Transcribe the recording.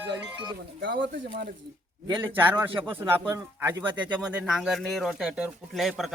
गावातच आहे महाराज. गेले 4 वर्षापासून आपण अजिबात त्याच्यामध्ये नांगरणी, रोटॅटर कुठल्याही प्रकार.